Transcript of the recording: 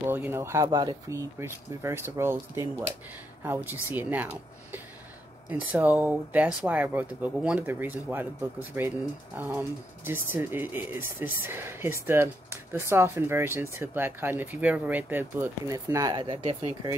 Well, you know, how about if we reverse the roles, then what? How would you see it now? And so that's why I wrote the book. Well, one of the reasons why the book was written, it's the softened versions to Black Cotton. If you've ever read that book, and if not, I definitely encourage